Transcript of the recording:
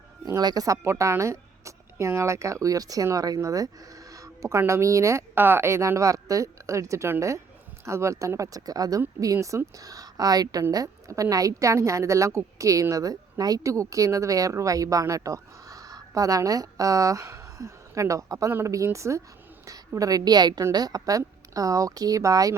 നിങ്ങളെയൊക്കെ സപ്പോർട്ടാണ് ഞങ്ങളൊക്കെ ഉയർച്ചയെന്ന് പറയുന്നത്. അപ്പോൾ കണ്ടോ, മീൻ ഏതാണ്ട് വറുത്ത് എടുത്തിട്ടുണ്ട്. അതുപോലെ തന്നെ അതും ബീൻസും ആയിട്ടുണ്ട്. അപ്പം നൈറ്റാണ് ഞാനിതെല്ലാം കുക്ക് ചെയ്യുന്നത്. നൈറ്റ് കുക്ക് ചെയ്യുന്നത് വേറൊരു വൈബാണ് കേട്ടോ. അപ്പോൾ അതാണ് കണ്ടോ. അപ്പോൾ നമ്മുടെ ബീൻസ് ഇവിടെ റെഡി ആയിട്ടുണ്ട്. അപ്പം ഓക്കെ, ബായ്.